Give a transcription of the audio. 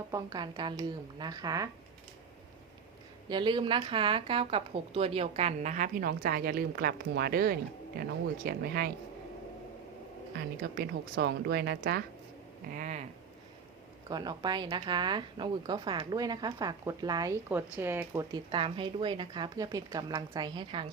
ป้องกันการลืมนะคะ อย่าลืมนะคะ 9 กับ 6 ตัวเดียวกันนะคะ พี่น้องจ๋าอย่าลืมกลับหัวเด้อนี่ เดี๋ยวน้องวือเขียนไว้ให้ อันนี้ก็เป็น 62 ด้วยนะจ๊ะ ก่อนออกไปนะคะ น้องวือก็ฝากด้วยนะคะ ฝากกดไลค์ กดแชร์ กดติดตามให้ด้วยนะคะ เพื่อเป็นกำลังใจให้ทาง